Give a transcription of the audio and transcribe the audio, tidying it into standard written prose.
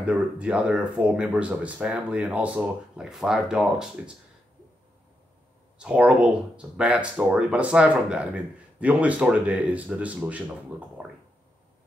The other four members of his family, and also like five dogs. It's horrible. It's a bad story. But aside from that, I mean, the only story today is the dissolution of the political party.